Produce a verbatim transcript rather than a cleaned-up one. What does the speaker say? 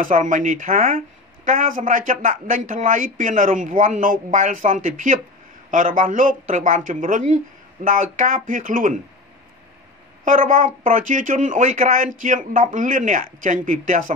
ម្សិលមិញនេះថា ការសម្រេចចិត្តដាក់ដេញថ្លៃពានរង្វាន់ Nobel សន្តិភាពរបស់លោកត្រូវបានជំរុញដោយការភៀសខ្លួនរបស់ប្រជាជនអ៊ុយក្រែនជាងដប់លាននាក់ចេញពីផ្ទះ។